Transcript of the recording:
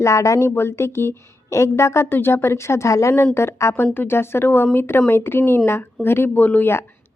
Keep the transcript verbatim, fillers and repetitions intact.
लाडाने बोलते की एकदा का तुझ्या परीक्षा झाल्यानंतर आपण तुझ्या सर्व मित्रमैत्रिणींना घरी बोलूया.